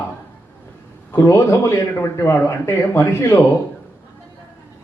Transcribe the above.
క్రోధము లేనటువంటి వాడు అంటే మనిషిలో.